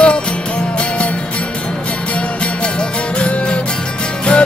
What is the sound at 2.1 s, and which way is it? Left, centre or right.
Music, left.